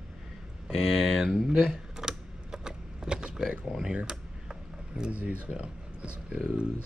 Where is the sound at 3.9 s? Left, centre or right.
Centre.